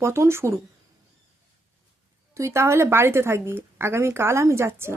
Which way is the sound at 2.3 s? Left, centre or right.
Right.